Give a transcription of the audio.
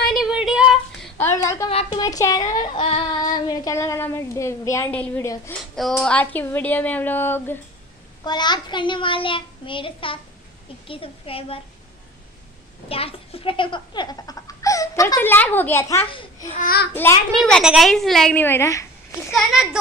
Video और welcome back to my channel. मेरे channel का नाम है रियान डेली वीडियो। तो आज की वीडियो में हम लोग कोलाज करने वाले हैं। मेरे साथ 21 सब्सक्राइबर, 4 सब्सक्राइबर। थोड़ा सा लैग हो गया था। लैग नहीं हुआ था गाइस, लैग नहीं हुआ था। इसका ना।